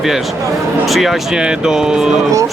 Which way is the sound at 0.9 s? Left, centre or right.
Centre.